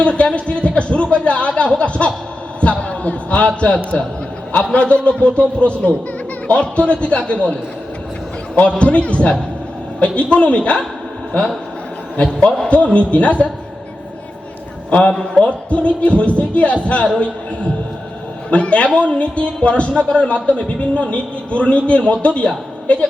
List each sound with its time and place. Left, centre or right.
0.0 s a man's voice: left
8.8 s a man's voice: left
12.1 s a man's voice: left
14.8 s a man's voice: left